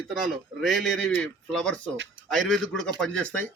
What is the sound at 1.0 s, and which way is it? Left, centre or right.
Speech, centre.